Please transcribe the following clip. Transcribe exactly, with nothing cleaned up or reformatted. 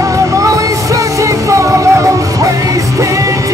Always searching for those wasted.